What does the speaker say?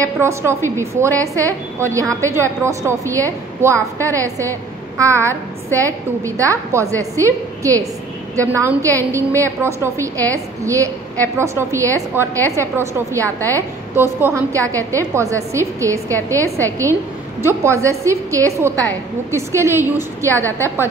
Apostrophe before S है और यहाँ पे जो एप्रोस्ट्रॉफी है वो आफ्टर एस है, are said to be the possessive case. जब नाउन के एंडिंग में एप्रोस्ट्रॉफी एस, ये एप्रोस्ट्रॉफी एस और एस एप्रोस्ट्रॉफी आता है तो उसको हम क्या कहते हैं, पॉजेसिव केस कहते हैं। सेकंड, जो पॉजेसिव केस होता है वो किसके लिए यूज किया जाता है?